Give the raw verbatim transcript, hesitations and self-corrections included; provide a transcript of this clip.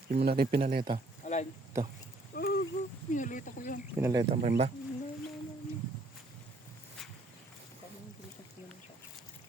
Hindi mo na rin pinaleta. Alay. Ito. Oh, pinalita ko yan. Pinaleta mo rin ba? No, no, no, no. Kala mo pinalita.